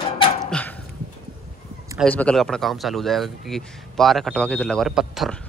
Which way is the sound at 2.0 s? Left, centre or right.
Centre.